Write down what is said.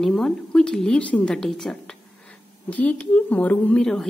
Animal which lives in the desert, ଯିଏକି ମରୁଭୂମିରେ ରହେ।